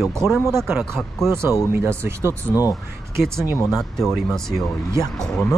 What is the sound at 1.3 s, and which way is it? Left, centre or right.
Speech, right.